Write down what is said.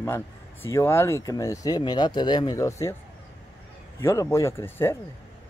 Hermano, si yo alguien que me decía, mira, te dejo mis dos hijos, yo los voy a crecer.